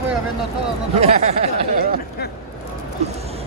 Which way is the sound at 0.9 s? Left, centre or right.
Centre.